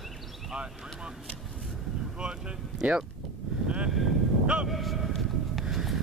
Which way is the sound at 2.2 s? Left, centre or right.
Right.